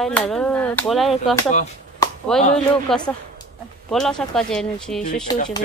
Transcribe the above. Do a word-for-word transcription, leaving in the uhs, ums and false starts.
Là nó bố lấy có sao, bố lú lú có sao, bố lo sao có chuyện chỉ su su chỉ.